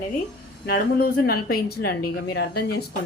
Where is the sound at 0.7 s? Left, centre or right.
Left.